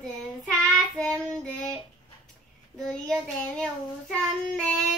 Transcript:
모든 사슴들 놀려대며 웃었네.